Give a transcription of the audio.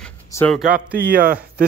So got the this